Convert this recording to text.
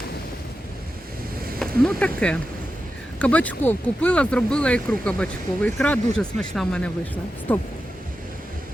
Ну таке. Кабачков купила, зробила ікру кабачкову. Ікра дуже смачна в мене вийшла. Стоп.